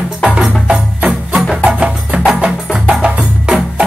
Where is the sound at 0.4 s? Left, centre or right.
Centre.